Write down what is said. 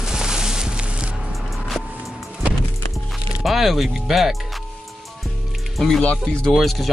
Finally, we back. Let me lock these doors because